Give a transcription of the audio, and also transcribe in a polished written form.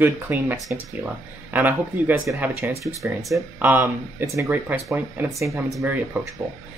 Good, clean Mexican tequila. And I hope that you guys get to have a chance to experience it. It's in a great price point, and at the same time, it's very approachable.